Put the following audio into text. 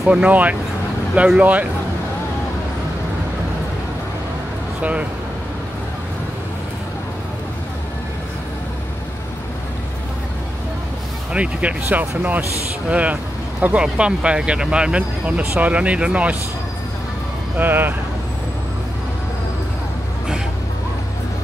For night, low light. So I need to get myself a nice, I've got a bum bag at the moment on the side. I need a nice